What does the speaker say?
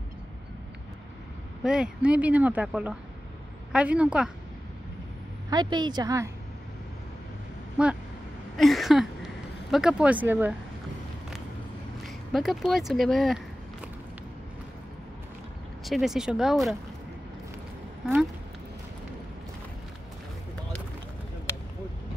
Băi, nu e bine, mă, pe acolo. Hai, vină încoa. Hai pe aici, hai. Mă. Bă, căposule, bă. Bă, căpoțule, bă. Ce găsești, o gaură? A?